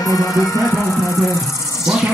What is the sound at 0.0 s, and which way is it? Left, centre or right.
Music, left.